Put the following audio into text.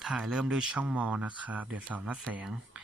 ถ่ายเริ่มด้วยช่องมองนะครับ เดี๋ยวสอนว่าแสง